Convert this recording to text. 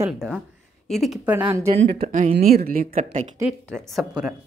ಇದಕ್ಕಿಪ್ಪ ನಾನು ಜಂಡು ನೀರುಳ್ಳಿ ಕಟ್ಟಾಕಿಟ್ಟು ಇಟ್ಟರೆ ಸಪ್ಪುರ.